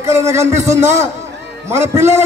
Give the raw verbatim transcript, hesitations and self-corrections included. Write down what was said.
ఎక్కడైనా కనిపిస్తుందా? మన పిల్లల?